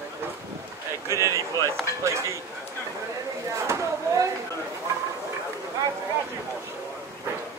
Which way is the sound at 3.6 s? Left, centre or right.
Right.